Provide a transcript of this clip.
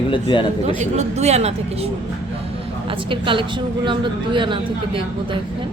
এগুলো 2 আনা থেকে শুরু। এগুলো 2 আনা থেকে শুরু। আজকের কালেকশনগুলো আমরা 2 আনা থেকে দেখবো। দেখেন।